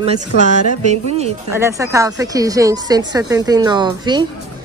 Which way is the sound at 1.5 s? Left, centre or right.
Centre.